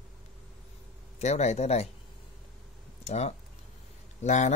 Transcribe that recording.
Kéo đây tới đây. Đó là.